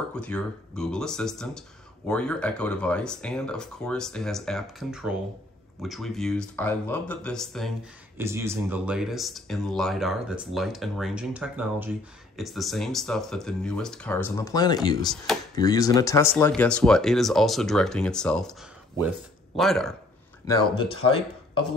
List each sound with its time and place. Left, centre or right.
0.1 s speech: centre
8.2 s speech: centre
20.4 s speech: centre